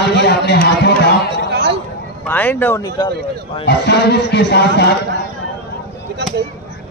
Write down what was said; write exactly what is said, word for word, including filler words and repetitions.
किया अपने हाथों का। पॉइंट है वो निकाल। और सर्विस के साथ साथ।